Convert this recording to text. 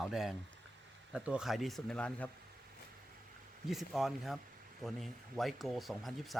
วแดง และตัวขายดีสุดในร้านครับ 20 ออนซ์ครับ ตัวนี้ White Gold 2023